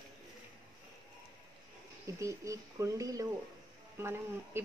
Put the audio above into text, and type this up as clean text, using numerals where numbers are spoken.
ఇది ఈ కుండీలో మనం.